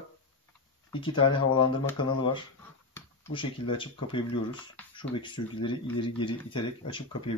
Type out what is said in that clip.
İki tane havalandırma kanalı var. Bu şekilde açıp kapayabiliyoruz. Şuradaki sürgüleri ileri geri iterek açıp kapayabiliyoruz.